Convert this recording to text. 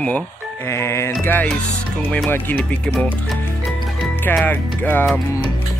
Mo. And guys, kung may mga guinea pig kamo kag